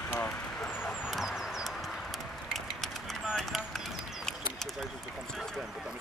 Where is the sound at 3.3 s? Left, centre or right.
Centre.